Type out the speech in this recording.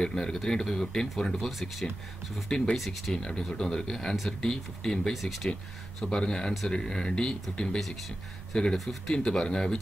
இருக்குது. 3 into 5 15, 4 into 4 16. So 15 by 16 அப்படின்னு சொல்லிட்டு வந்திருக்கு. Answer D 15 by 16. So பாருங்கள், answer D 15 by 16. சரி, 15th பாருங்கள். Which